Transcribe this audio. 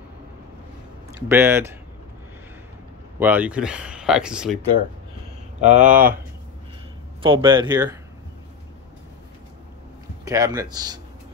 Bed. Well, you could, I could sleep there. Full bed here. Cabinets.